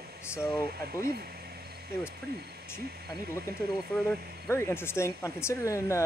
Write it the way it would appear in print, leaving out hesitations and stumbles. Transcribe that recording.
So I believe it was pretty cheap. I need to look into it a little further. Very interesting. I'm considering